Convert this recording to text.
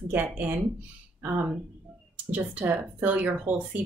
get in, just to fill your whole seed.